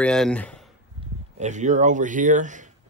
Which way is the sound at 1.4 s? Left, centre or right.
Centre.